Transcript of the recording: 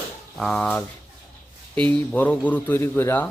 আর এই বড় গরু তৈরি করা।